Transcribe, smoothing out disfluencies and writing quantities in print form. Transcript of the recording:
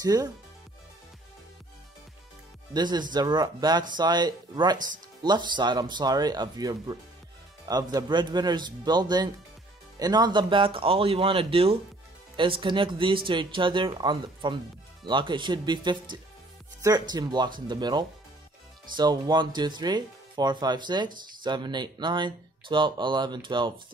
2. This is the back side, right, left side, I'm sorry, of the Breadwinners building. And on the back, all you want to do is connect these to each other from like it should be 13 blocks in the middle. So 1, 2, 3, 4, 5, 6, 7, 8, 9, 12, 11, 12,